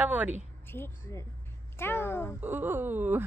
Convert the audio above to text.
Lavori. Sì. Ciao.